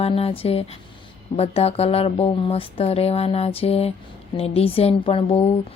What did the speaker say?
છે. બધા કલર બહુ મસ્ત રહેવાના છે અને ડિઝાઇન પણ બહુ.